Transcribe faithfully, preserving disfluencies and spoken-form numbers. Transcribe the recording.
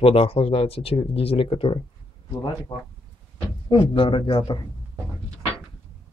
Вода охлаждается через дизели, которые. Вода текла. Ну да, радиатор.